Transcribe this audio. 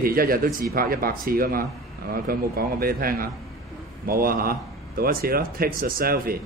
一日都自拍100次噶嘛，係嘛？佢有冇講過俾你聽啊？冇啊嚇，讀一次咯，takes a selfie。